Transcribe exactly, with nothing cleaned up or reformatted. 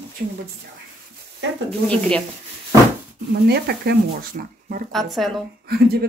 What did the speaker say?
Что-нибудь сделаем. Это тоже Винегрет. Мне таке можно. Морковка. А цену?